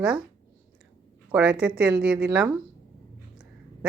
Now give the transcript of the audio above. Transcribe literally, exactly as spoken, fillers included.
কড়াইতে তেল দিয়ে দিলাম।